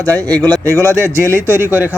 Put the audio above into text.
যায়। এগুলা দিয়ে জেলি তৈরি করে।